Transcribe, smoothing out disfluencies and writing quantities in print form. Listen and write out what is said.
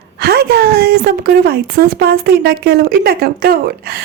Hi guys, നമുക്കൊരു white sauce pasta ഉണ്ടാക്കിയാലോ? ഉണ്ടാക്കാം, കമോൺ.